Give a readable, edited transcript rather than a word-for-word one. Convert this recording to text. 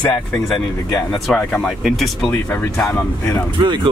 Exact things I needed to get, and that's why I'm in disbelief every time I'm, you know. It's really cool.